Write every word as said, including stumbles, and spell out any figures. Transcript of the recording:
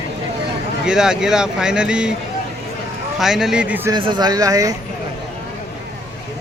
गेला गेला, finally finally दिसण्याचं झालेलं आहे.